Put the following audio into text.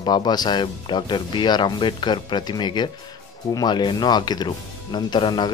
Baba Saheb doctor BR Ambedkar ಪ್ರತಿಮೆಗೆ ಹೂಮಾಲೆಯನ್ನು ಹಾಕಿದರು. ನಂತರ.